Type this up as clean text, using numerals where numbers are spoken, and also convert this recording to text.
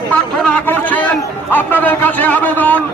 প্রার্থনা করছেন, আপনাদের কাছে আবেদন।